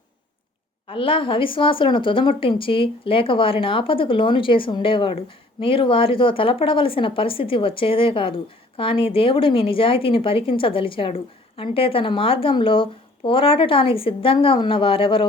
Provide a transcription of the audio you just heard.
అల్లాహ్ అవిశ్వాసులను తుదముట్టించి లేక వారిని ఆపదకు లోను చేసి ఉండేవాడు. మీరు వారితో తలపడవలసిన పరిస్థితి వచ్చేదే కాదు. కానీ దేవుడు మీ నిజాయితీని పరికించదలిచాడు. అంటే తన మార్గంలో పోరాడటానికి సిద్ధంగా ఉన్న వారెవరో.